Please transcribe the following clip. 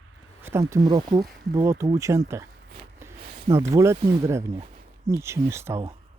W tamtym roku było to ucięte. Na dwuletnim drewnie. Nic się nie stało.